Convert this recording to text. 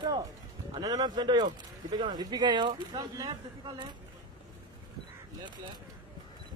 Ananya ma'am, center yo. Deepika ma'am. Deepika yo. Left, Deepika left. Left, left.